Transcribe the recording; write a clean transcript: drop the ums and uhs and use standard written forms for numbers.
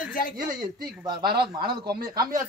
இல்ல, இல்ல, தீ வராதுமா. ஆனது கம்மியா.